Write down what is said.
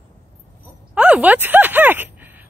Oh, what the heck?